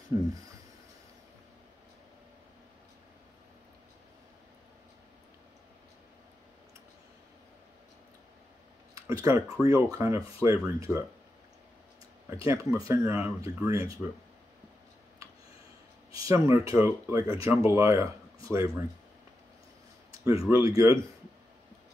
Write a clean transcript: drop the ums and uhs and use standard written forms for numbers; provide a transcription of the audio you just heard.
It's got a Creole kind of flavoring to it. I can't put my finger on it with the ingredients, but similar to like a jambalaya flavoring. It is really good.